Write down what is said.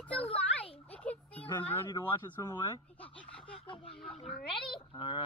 It's alive. It can see You guys ready to watch it swim away? Ready? All right.